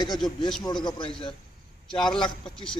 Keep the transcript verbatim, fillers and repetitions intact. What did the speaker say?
का जो base model का प्राइस है चार लाख पच्चीस।